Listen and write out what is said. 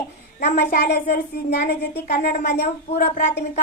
ನಮ್ಮ ಶಾಲೆ ಹೆಸರು ಶ್ರೀ ಜ್ಞಾನಜ್ಯೋತಿ ಕನ್ನಡ ಮಾಧ್ಯಮ ಪೂರ್ವ ಪ್ರಾಥಮಿಕ.